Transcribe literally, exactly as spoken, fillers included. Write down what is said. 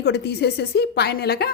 కూడా తీసేసేసి పైన ఇలాగా.